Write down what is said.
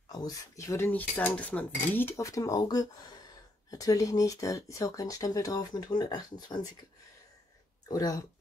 Aus. Ich würde nicht sagen, dass man sieht auf dem Auge. Natürlich nicht, da ist ja auch kein Stempel drauf mit 128 oder.